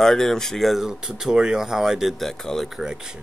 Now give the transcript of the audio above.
Started, I'm showing you guys a little tutorial on how I did that color correction.